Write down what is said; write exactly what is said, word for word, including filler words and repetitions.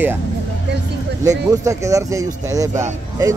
¿Les gusta quedarse ahí ustedes, va?